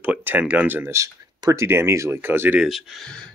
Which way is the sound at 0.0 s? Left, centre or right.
Right.